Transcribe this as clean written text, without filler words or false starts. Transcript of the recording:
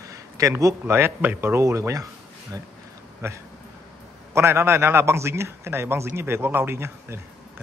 Kenwood LS7 Pro này quá nhá. Đấy. Đây. Con này nó là băng dính nhá. Cái này băng dính như về các bác lau đi nhá. Đây này.